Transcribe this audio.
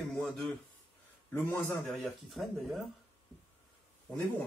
Moins 2, le moins 1 derrière qui traîne d'ailleurs. On est bon.